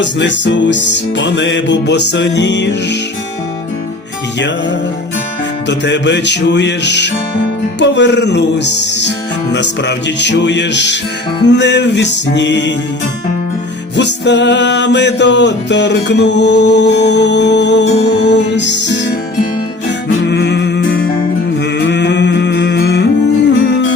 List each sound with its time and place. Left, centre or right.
0.0 s music: left
5.6 s music: left
13.9 s music: left
20.3 s music: left
21.8 s humming: left